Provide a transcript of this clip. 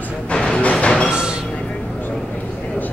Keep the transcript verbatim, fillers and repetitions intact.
Real glass.